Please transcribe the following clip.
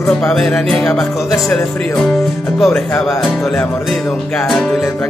Ropa veraniega para joderse de frío. Al pobre jabato le ha mordido un gato y le entran.